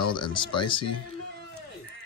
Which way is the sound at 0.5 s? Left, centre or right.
Centre.